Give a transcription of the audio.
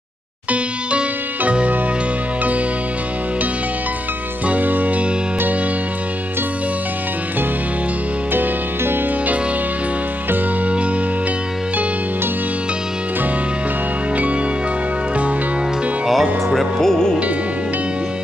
A cripple.